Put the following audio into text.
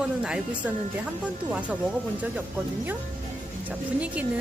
거는 알고 있었는데 한 번도 와서 먹어본 적이 없거든요. 자, 분위기는.